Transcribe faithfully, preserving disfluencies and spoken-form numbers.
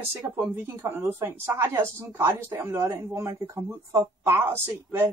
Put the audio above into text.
Er sikker på, om VikingCon er noget for en, så har de altså sådan en gratis dag om lørdagen, hvor man kan komme ud for bare at se, hvad.